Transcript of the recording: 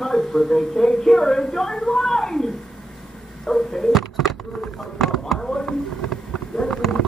Time for vacay here, enjoy life! Okay, you were talking about my life? Yes,